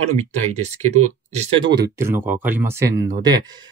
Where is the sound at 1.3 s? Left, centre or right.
Right.